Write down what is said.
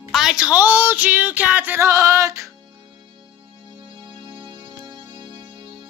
I told you, Captain Hook!